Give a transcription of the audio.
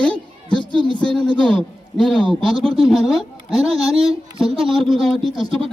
Just miss అయినందుకు నేను బాధపడుతున్నాను. అయినా కానీ సొంత మార్కులు కాబట్టి కష్టపడ్డ.